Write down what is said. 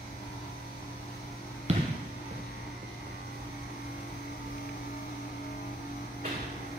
(no speech)